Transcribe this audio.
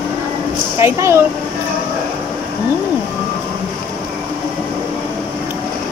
Kain tayo.